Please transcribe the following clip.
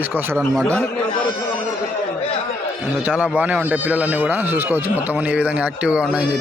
తీసుకొస్తాడు అనమాట. చాలా బాగానే ఉంటాయి పిల్లలన్నీ కూడా. చూసుకోవచ్చు మొత్తం అన్ని ఏ విధంగా యాక్టివ్గా ఉన్నాయని చెప్పి.